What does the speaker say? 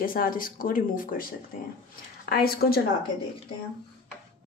के साथ इसको रिमूव कर सकते हैं। आइए इसको चला के देखते हैं।